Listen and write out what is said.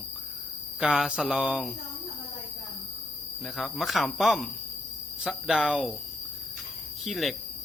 กาสลอง นะครับมะขามป้อม สะเดา ขี้เหล็ก